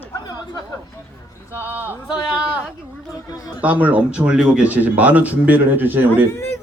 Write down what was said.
땀을 엄청 흘리고 계신 많은 준비를 해주신 우리.